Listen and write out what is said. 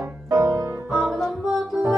I'm in the